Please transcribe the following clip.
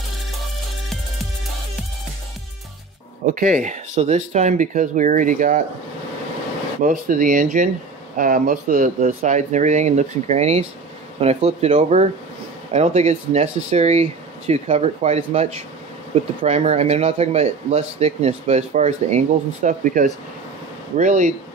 Okay, so this time, because we already got most of the engine, most of the sides and everything and nooks and crannies, when I flipped it over, I don't think it's necessary to cover it quite as much with the primer. I mean, I'm not talking about less thickness, but as far as the angles and stuff, because really